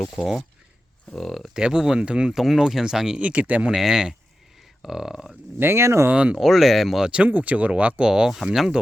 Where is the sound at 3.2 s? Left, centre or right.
Right.